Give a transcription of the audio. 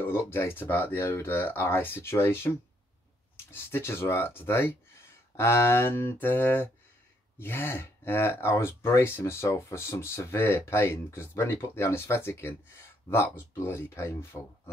Little update about the old eye situation. Stitches are out today, and I was bracing myself for some severe pain because when he put the anaesthetic in, that was bloody painful.